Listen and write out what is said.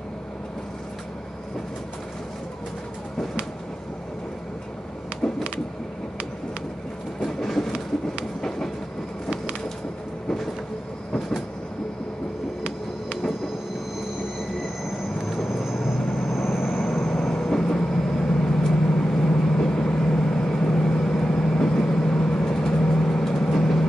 (no speech)